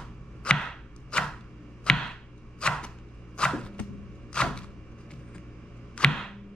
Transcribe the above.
(no speech)